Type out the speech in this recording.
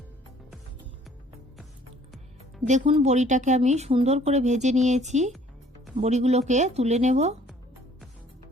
দেখুন, বড়িটাকে আমি সুন্দর করে ভেজে নিয়েছি। বড়িগুলোকে তুলে নেব।